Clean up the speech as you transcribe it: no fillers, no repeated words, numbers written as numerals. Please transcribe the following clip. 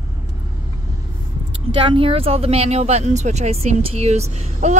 Down here is all the manual buttons, which I seem to use a